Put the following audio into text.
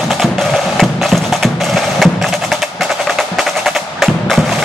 (no speech)